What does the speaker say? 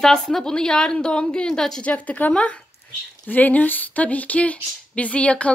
Aslında bunu yarın doğum gününde açacaktık ama Venüs tabii ki bizi yakaladı.